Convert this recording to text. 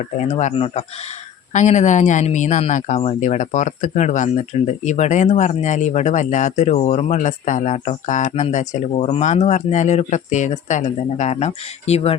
എന്ന് പറഞ്ഞു കേട്ടോ. അങ്ങനെ ഇതാ ഞാൻ മീൻ നന്നാക്കാൻ വേണ്ടി ഇവിടെ പുറത്തേക്ക് ഇങ്ങോട്ട് വന്നിട്ടുണ്ട്. ഇവിടെ എന്ന് പറഞ്ഞാൽ ഇവിടെ വല്ലാത്തൊരു ഓർമ്മയുള്ള സ്ഥലമാണ് കേട്ടോ. കാരണം എന്താ വെച്ചാൽ ഓർമ്മ എന്ന് പറഞ്ഞാൽ ഒരു പ്രത്യേക സ്ഥലം തന്നെ. കാരണം ഇവിടെ.